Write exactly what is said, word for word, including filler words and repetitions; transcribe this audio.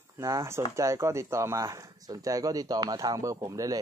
นะสนใจก็ติดต่อมาสนใจก็ติดต่อมาทางเบอร์ผมได้เลย